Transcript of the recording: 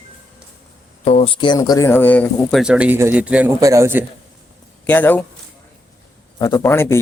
તો સ્કેન કરીને હવે ઉપર ચડી, હજી ટ્રેન ઉપર આવશે. ક્યાં જવું? હા, તો પાણી પી.